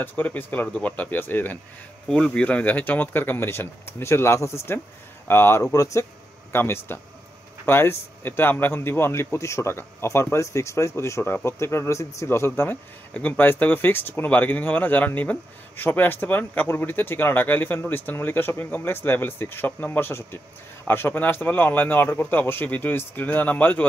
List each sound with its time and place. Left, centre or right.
0.0 s speech: left
6.5 s speech: left